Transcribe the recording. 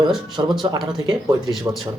বয়স সর্বোচ্চ 18 থেকে 35 বছর।